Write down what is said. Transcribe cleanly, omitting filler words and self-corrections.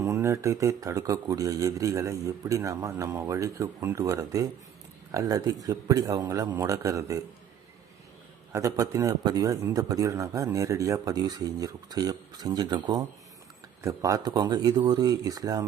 முன்னேற்றத்தை தடுக்கக்கூடிய எதிரிகளை எப்படி நாம் நம்ம வழிக்கு கொண்டு வர்றது அல்லது எப்படி அவங்கள முடக்கிறது, அதை பற்றின பதிவை இந்த பதிவில் நாங்கள் நேரடியாக பதிவு செஞ்சுட்டுருக்கோம். இதை பார்த்துக்கோங்க. இது ஒரு இஸ்லாமிய.